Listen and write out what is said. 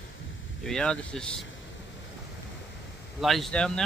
Here we are, this is Leysdown now.